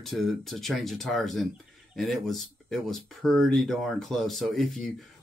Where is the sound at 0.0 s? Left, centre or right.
Centre.